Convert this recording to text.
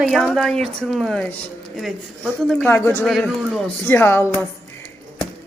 Yandan yırtılmış. Evet. Vatana millete Kargocuları. hayırlı uğurlu olsun. Ya Allah.